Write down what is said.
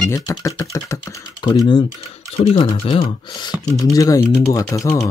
게 딱딱딱딱딱 거리는 소리가 나서요. 좀 문제가 있는 것 같아서.